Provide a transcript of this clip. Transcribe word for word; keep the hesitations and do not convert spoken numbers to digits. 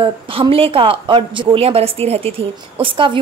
हमले का और जो गोलियां बरसती रहती थी उसका व्यू।